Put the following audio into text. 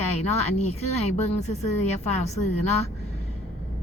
เนาะ อันนี้คือให้เบิ่งซื่อๆ อย่าฟ้าวซื้อเนาะ